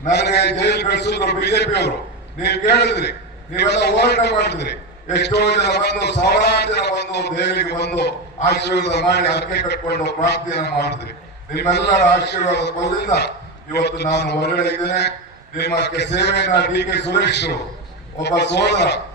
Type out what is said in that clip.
ನನಗೆ ಜೈಲು ಕಳಿಸಿದ್ರು ಬಿಜೆಪಿ ಅವರು. ನೀವು ಕೇಳಿದ್ರಿ, ನೀವೆಲ್ಲ ಹೋರಾಟ ಮಾಡಿದ್ರಿ. ಎಷ್ಟೋ ಜನ ಬಂದು, ಸಾವಿರಾರು ಜನ ಬಂದು ದೇವಿಗೆ ಬಂದು ಆಶೀರ್ವಾದ ಮಾಡಿ ಹರಕೆ ಕಟ್ಕೊಂಡು ಪ್ರಾರ್ಥನೆ ಮಾಡಿದ್ರಿ. ನಿಮ್ಮೆಲ್ಲರ ಆಶೀರ್ವಾದ ಬಲದಿಂದ ಇವತ್ತು ನಾನು ಹೊರಗಡೆ ಇದ್ದೇನೆ. ನಿಮ್ಮ ಸೇವೆಯನ್ನ ಡಿ.ಕೆ. ಸುರೇಶ್ ಒಬ್ಬ ಸೋದರ.